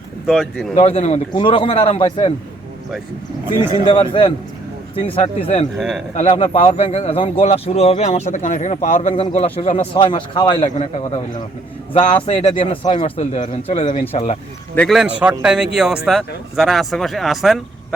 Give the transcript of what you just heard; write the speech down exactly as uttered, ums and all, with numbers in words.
দশ দিন। দশ দিনের মধ্যে কোনো রকমের আরাম পাইছেন? পাইছি। চিনি চিনতে পারছেন? চিনি ছাড়তেছেন? হ্যাঁ। তাহলে আপনার পাওয়ার ব্যাংক যখন গোলা শুরু হবে, আমার সাথে connect, power bank যখন গোলা শুরু হবে, আপনার ছয় মাস খাওয়াই লাগবে না। একটা কথা বললাম, আপনি যা আছে এটা দিয়ে আপনি ছয় মাস চলতে পারবেন, চলে যাবে ইনশাল্লাহ। দেখলেন শর্ট টাইমে কি অবস্থা। যারা আশেপাশে আছেন।